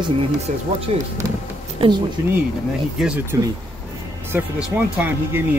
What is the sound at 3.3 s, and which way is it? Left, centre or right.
Speech, centre.